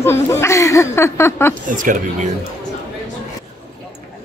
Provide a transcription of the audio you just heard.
It's got to be weird.